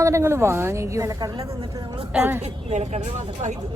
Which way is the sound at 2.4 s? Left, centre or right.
Centre.